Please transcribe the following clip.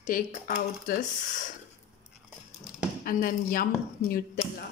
Take out this and then yum Nutella.